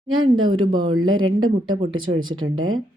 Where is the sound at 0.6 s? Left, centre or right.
Centre.